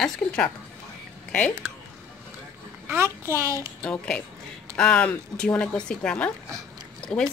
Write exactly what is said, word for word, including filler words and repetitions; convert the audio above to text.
Ice cream truck. Okay? Okay. Okay. Um, do you wanna go see Grandma? Where's